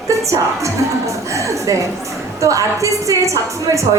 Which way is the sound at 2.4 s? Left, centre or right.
Right.